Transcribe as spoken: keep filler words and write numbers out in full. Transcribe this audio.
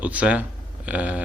Оце. Е,